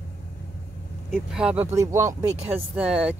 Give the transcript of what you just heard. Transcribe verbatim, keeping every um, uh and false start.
You probably won't because the